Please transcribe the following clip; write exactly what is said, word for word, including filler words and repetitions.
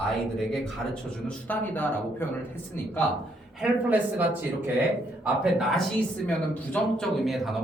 아이들에게 가르쳐주는 수단이다라고 표현을 했으니까 helpless 같이 이렇게 앞에 not이 있으면 부정적 의미의 단어.